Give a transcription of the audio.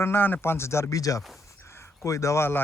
અને 5,000 બીજા. કોઈ દવા.